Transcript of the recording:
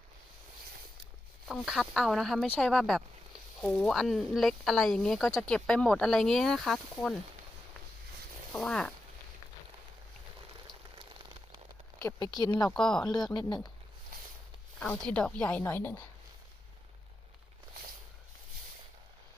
ต้องคัดเอานะคะ ไม่ใช่ว่าแบบโหอันเล็กอะไรอย่างเงี้ยก็จะเก็บไปหมดอะไรเงี้ยนะคะ ทุกคน เพราะว่า เก็บไปกินเราก็เลือกนิดหนึ่ง เอาที่ดอกใหญ่หน่อยหนึ่ง